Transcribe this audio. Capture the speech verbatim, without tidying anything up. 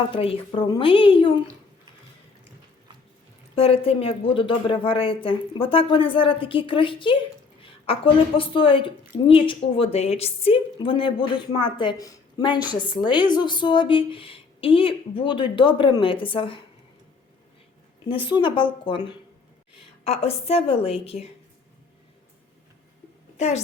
Завтра їх промию перед тим, як буду добре варити. Бо так вони зараз такі крихкі, а коли постоять ніч у водичці, вони будуть мати менше слизу в собі і будуть добре митися. Несу на балкон. А ось це великі. Теж.